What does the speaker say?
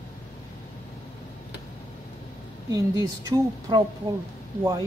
In these two purple wires.